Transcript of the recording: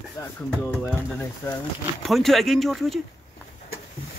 That comes all the way underneath there, isn't it? Point to it again, George, would you?